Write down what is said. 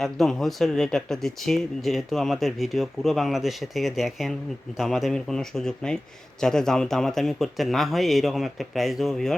একদম wholesale rate একটা দিচ্ছি, যেহেতু আমাদের ভিডিও পুরো বাংলাদেশে থেকে দেখেন, দামাদামির কোনো সুযোগ নাই, যাতে দামাদামি করতে না হয় এইরকম একটা প্রাইস দেবো ভিউয়ার্স।